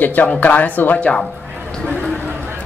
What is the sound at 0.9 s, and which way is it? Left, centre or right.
Speech, left.